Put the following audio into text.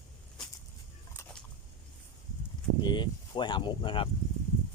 นี่ห้วยหามุกนะครับ